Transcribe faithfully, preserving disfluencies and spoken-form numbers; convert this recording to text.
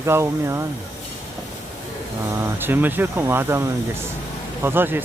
비가 오면 어, 짐을 싣고 뭐 하다 보면 이제 버섯이.